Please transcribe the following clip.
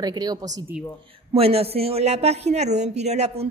Recreo Positivo? Bueno, según la página rubenpirola.